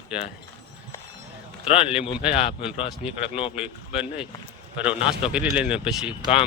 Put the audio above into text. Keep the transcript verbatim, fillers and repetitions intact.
ત્રણ લીંબુ મેળ્યા, પણ રસ નીકળે કે ન નીકળે ખબર નહીં, પણ નાસ્તો કરી લઈને પછી કામ.